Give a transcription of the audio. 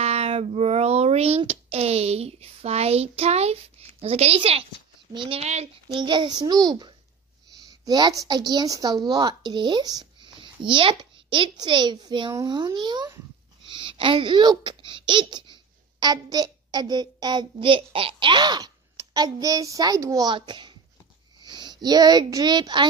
Borrowing a five. No sé qué dice. Mi nivel de inglés es noob. That's against the law. It is? Yep, it's a felony. And look it at the sidewalk. Your drip.